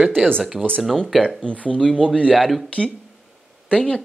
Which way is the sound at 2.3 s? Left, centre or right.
Centre.